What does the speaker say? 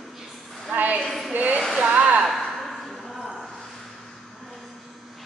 Nice. Good job. Good job. Nice.